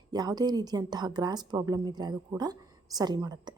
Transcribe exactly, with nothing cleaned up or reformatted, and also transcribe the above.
ಯಾವುದೇ ರೀತಿಯಂತಹ gas problem ಇದ್ದರೆ ಅದು ಕೂಡ ಸರಿ ಮಾಡುತ್ತೆ.